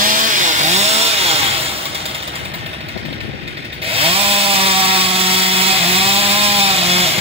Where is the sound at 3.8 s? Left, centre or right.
Right.